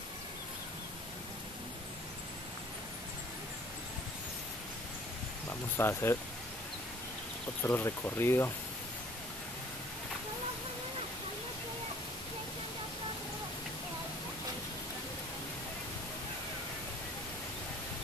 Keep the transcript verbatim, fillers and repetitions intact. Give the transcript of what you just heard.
Vamos a hacer otro recorrido.